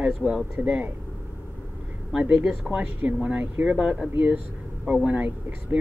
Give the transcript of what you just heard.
As well today. My biggest question when I hear about abuse or when I experience